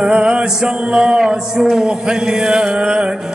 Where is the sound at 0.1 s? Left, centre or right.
Centre.